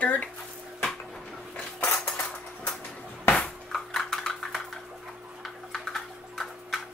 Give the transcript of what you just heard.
Mustard.